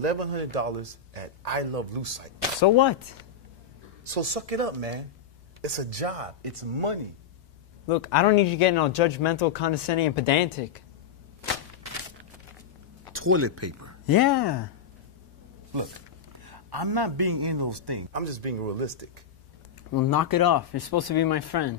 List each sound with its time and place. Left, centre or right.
0.0 s a man's voice: right
2.6 s speech: left
4.0 s a man's voice: right
7.9 s speech: left
13.1 s speech: centre
14.0 s speech: left
16.3 s a man's voice: right
18.1 s a man's voice: right
19.9 s speech: left